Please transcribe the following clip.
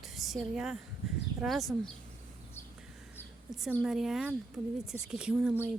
Всі разом. Це Маріан. Подивіться, скільки вона має.